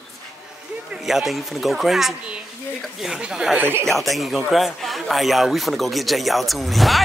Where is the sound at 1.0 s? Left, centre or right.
Centre.